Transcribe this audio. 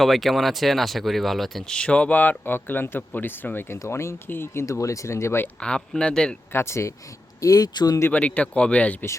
সবাই কেমন আছেন? আশা করি ভালো আছেন। সবার অক্লান্ত পরিশ্রমে কিন্তু অনেকেই কিন্তু বলেছিলেন যে ভাই আপনাদের কাছে এই চন্ডিবাটিকটা কবে আসবে?